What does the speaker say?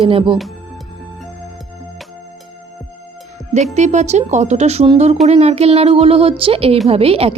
নেব। দেখতেই পাচ্ছেন কতটা সুন্দর করে নারকেল নাড়ুগুলো হচ্ছে। এইভাবেই এক